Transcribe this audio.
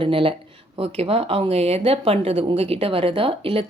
நிலை. ஓகேவா? அவங்க எதை பண்ணுறது, உங்ககிட்ட வரதா இல்லை.